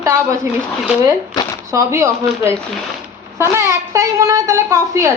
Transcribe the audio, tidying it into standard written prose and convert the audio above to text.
Tub আছে মিষ্টি দইয়ের, সবই অফার প্রাইসে। সানা, একটাই মনে হয় তাহলে কফি আছে।